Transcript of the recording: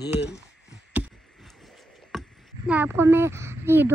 आपको मैं।